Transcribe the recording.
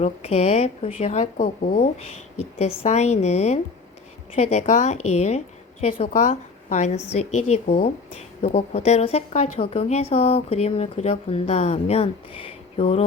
이렇게 표시할 거고, 이때 사인은 최대가 1, 최소가 마이너스 1이고, 요거 그대로 색깔 적용해서 그림을 그려본다면 요런.